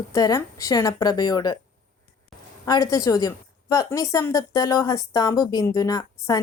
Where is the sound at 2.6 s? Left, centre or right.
Centre.